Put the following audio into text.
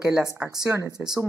Que las acciones de su